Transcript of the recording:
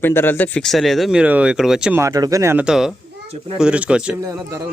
చెప్పిన ధరలు అయితే ఫిక్స్ లేదు, మీరు ఇక్కడికి వచ్చి మాట్లాడుకొని అన్నతో కుదుర్చుకోవచ్చు. ధరలు.